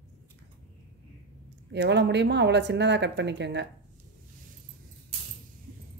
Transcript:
எவ்வளோ முடியுமோ அவ்வளோ சின்னதாக கட் பண்ணிக்கோங்க.